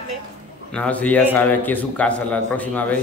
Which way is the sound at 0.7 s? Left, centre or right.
Centre.